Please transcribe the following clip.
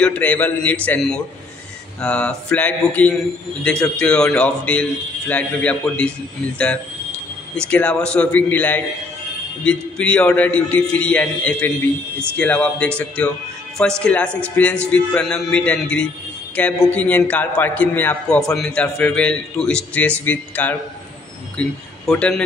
Travel needs and more. Flight booking देख सकते हो और of deal flight में भी आपको डील मिलता है। इसके अलावा shopping delight with pre order duty free and F&B। इसके अलावा आप देख सकते हो first class experience with Pranab meet and greet. Cab booking and car parking में आपको ऑफर मिलता है। Farewell to stress with car booking. Hotel में।